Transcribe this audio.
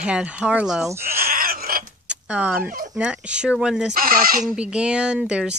Had Harlowe. Not sure when this plucking began. There's